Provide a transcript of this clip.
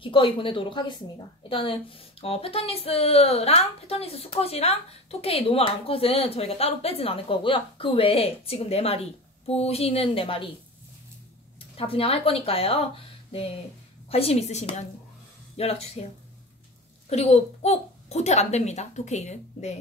기꺼이 보내도록 하겠습니다. 일단은 패턴리스랑 패턴리스 수컷이랑 토케이 노멀 암컷은 저희가 따로 빼진 않을 거고요. 그 외에 지금 4마리 보시는 4마리 다 분양할 거니까요. 네, 관심 있으시면 연락주세요. 그리고 꼭 고택 안 됩니다. 토케이는. 네.